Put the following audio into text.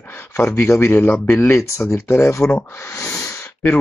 farvi capire la bellezza del telefono. Per